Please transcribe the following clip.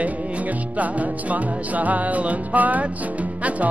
Staat, my silent heart. And.